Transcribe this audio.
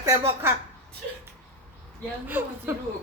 แต่บอกค่ะ ยังงูสิลูก